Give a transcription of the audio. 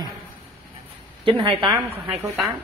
928 2 khối 8.